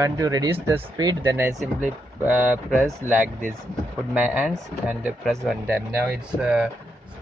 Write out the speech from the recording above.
Want to reduce the speed, then I simply press like this, put my hands and press one time. Now it's